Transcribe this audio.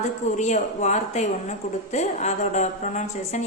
அதுக்கு உரிய வார்த்தை ஒன்று கொடுத்து அதோட ப்ரொனன்சியேஷன்.